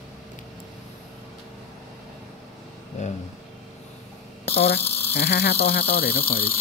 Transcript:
To ra, ha to để nó khỏi.